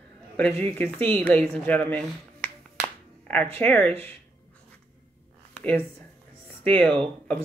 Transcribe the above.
But as you can see, ladies and gentlemen, our Cherish is still